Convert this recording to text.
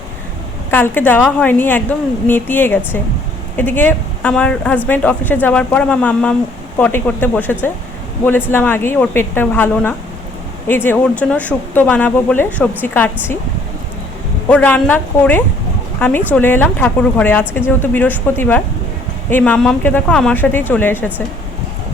কালকে দেওয়া হয়নি, একদম নেতিয়ে গেছে। এদিকে আমার হাজব্যান্ড অফিসে যাওয়ার পর আমার মাম্মাম পটি করতে বসেছে। বলেছিলাম আগেই ওর পেটটা ভালো না। এই যে ওর জন্য শুক্তো বানাবো বলে সবজি কাটছি। ওর রান্না করে আমি চলে এলাম ঠাকুর ঘরে। আজকে যেহেতু বৃহস্পতিবার, এই মাম্মামকে দেখো আমার সাথেই চলে এসেছে।